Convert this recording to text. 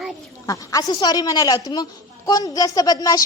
हां, असं सॉरी म्हणायला होतं. मग कोण जास्त बदमाश?